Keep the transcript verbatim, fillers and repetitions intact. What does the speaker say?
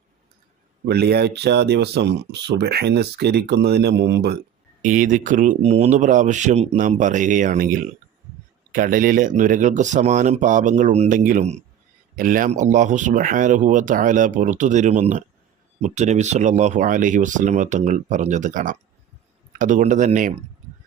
വെള്ളിയാഴ്ച ദിവസം സുബ്ഹി നിസ്കരിക്കുന്നതിന് മുമ്പ് ഈ ദിക്ർ മൂന്ന് പ്രാവശ്യം നാം പറയുകയാണെങ്കിൽ കടലിലെ നുരകൾക്ക് സമാനം പാപങ്ങളുണ്ടെങ്കിലും എല്ലാം അള്ളാഹു സുബ്ഹാനഹു വ തആല പുറത്തു തരുമെന്ന് മുത്തുനബി സല്ലല്ലാഹു അലൈഹി വസല്ലമ തങ്ങൾ പറഞ്ഞത് കാണാം. അതുകൊണ്ട് തന്നെ.